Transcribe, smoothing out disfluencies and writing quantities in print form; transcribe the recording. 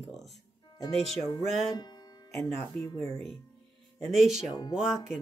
And they shall run and not be weary, and they shall walk and